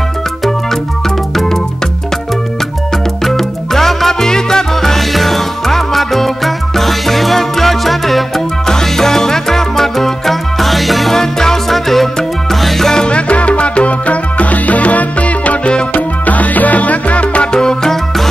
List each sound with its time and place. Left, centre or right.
3.3 s salsa music: centre
8.6 s music: centre
11.1 s music: centre
13.0 s music: left
17.5 s music: centre